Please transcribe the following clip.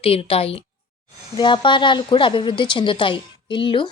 తీరుతాయి. వ్యాపారాలు కూడా అభివృద్ధి చెందుతాయి. ఇల్లు.